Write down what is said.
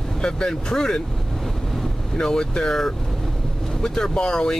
Have been prudent, you know, with their borrowing.